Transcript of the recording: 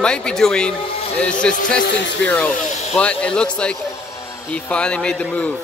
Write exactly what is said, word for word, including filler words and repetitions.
Might be doing is just testing Spearow, but it looks like he finally made the move.